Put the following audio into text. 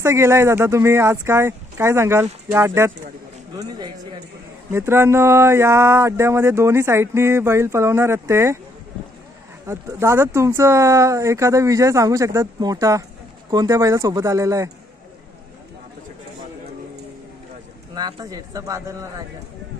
कसं गेलाय दादा तुम्ही आज, काय काय सांगाल या अड्ड्यात? दोन्ही साईडची गाडी. मित्रांनो, या अड्ड्यामध्ये दोन्ही साईडनी बैल पळवणार आहेत ते. दादा, तुमचं एखादा विजय सांगू शकतात मोठा, कोणत्या बैलासोबत आलेला आहे? नाथा शेठचा बादल ना राजा.